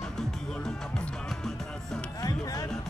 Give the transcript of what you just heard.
Contigo loca, pa' casa. Si yo fuera.